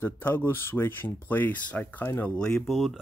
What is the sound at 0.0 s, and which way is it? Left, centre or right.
Speech, left.